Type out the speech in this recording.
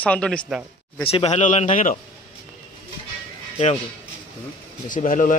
চাউণ্ডটোৰ নিচিনা। বেছি বাহিৰলৈ ওলাই নাথাকে তো এই অংকু, বেছি বাহিৰলৈ ওলাই।